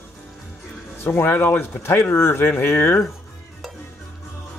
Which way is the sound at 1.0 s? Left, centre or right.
Left.